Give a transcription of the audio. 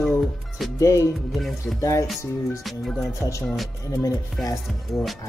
So today we're getting into the diet series and we're going to touch on intermittent fasting, or